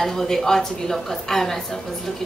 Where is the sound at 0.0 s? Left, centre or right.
Centre.